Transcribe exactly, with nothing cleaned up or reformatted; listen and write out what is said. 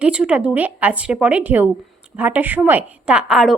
কিছুটা দূরে আছড়ে পড়ে ঢেউ। ভাটার সময় তা আরও।